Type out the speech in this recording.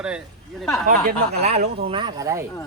ได้อยู่ใน พอเดือนมกราลงทงนาก็ได้